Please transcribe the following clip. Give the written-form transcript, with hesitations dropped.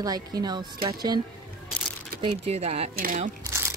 Like, you know, stretching, they do that, you know.